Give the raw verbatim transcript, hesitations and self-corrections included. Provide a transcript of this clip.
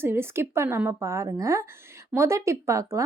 Skip பண்ணாமல் பாருங்கள். மொதல் டிப் பார்க்கலாம்.